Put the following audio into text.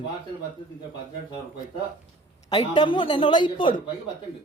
Parcel ಬರ್ತದೆ 12,000 ರೂಪಾಯಿ. Item ನೆನ್ನೊಳ ಇಪ್ಪೋಡು. ರೂಪಾಯಿಗೆ ಬರ್ತುಂಡು.